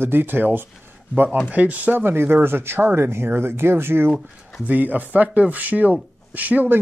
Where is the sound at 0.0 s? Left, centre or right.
Right.